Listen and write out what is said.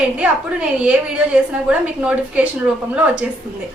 అప్పుడు నేను ఏ వీడియో చేసినా కూడా మీకు నోటిఫికేషన్ రూపంలో వచ్చేస్తుంది.